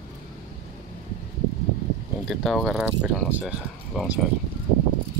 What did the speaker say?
He intentado agarrar, pero no se deja. Vamos a ver.